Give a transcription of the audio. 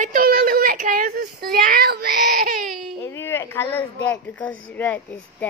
I don't know the red color 是死呀，help me! Maybe red color is dead because red is dead.